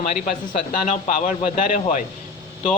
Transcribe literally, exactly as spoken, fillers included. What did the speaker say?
તમારી પાસે સત્તાનો પાવર વધારે હોય તો.